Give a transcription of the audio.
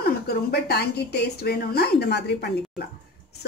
நமக்கு ரொம்ப டேங்கி டேஸ்ட் வேணும்னா இந்த மாதிரி பண்ணிக்கலாம்.